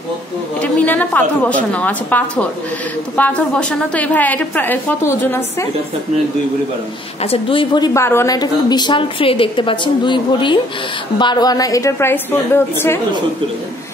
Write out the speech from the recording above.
এটা মিনা না পাথর বসানো? আচ্ছা পাথর, তো পাথর বসানো। তো এই ভাই এটা কত ওজন আছে? এটা আপনার 2 ভরি 12 আনা। আচ্ছা 2 ভরি 12 আনা। এটা কিন্তু বিশাল ট্রে দেখতে পাচ্ছেন, 2 ভরি 12 আনা। এটার প্রাইস পড়বে হচ্ছে 70,000।